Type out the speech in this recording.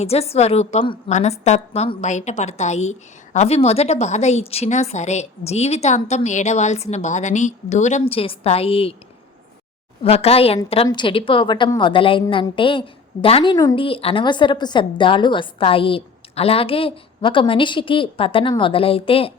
నిజస్వరూపం, మనస్తత్వం బయటపడతాయి. అవి మొదట బాధ ఇచ్చినా సరే జీవితాంతం ఏడవాల్సిన బాధని దూరం చేస్తాయి. ఒక యంత్రం చెడిపోవటం మొదలైందంటే దాని నుండి అనవసరపు శబ్దాలు వస్తాయి. అలాగే ఒక మనిషికి పతనం మొదలైతే.